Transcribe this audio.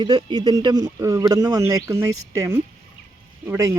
ഇതിന്റെ ഇവിടെ നിന്ന് വന്നേക്കുന്ന ഈ സ്റ്റെം ഇവിടെ.